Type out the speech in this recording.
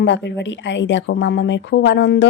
বাপের বাড়ি। আর এই দেখো মামামের খুব আনন্দ।